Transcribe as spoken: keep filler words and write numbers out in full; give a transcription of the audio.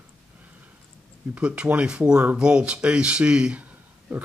You put twenty-four volts A C.